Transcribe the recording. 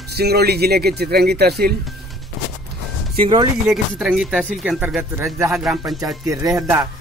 सिंगरौली जिले के चितरंगी तहसील, सिंगरौली जिले के चितरंगी तहसील के अंतर्गत रजदाहा ग्राम पंचायत के रेहदा